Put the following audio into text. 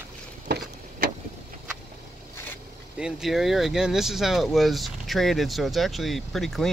The interior, again, this is how it was traded, so it's actually pretty clean.